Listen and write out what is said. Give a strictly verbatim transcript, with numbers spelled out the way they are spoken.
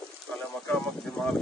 על המכה המקדימה.